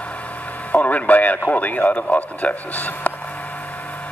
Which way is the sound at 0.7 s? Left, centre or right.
Left.